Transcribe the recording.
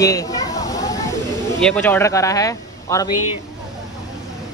ये कुछ ऑर्डर करा है और अभी।